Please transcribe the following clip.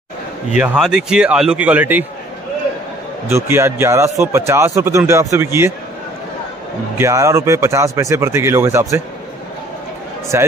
यहाँ देखिए आलू की क्वालिटी, जो कि आज 1150 रुपये क्विंटल आपसे बिकी है, 11 रुपये 50 पैसे प्रति किलो के हिसाब से। साइज।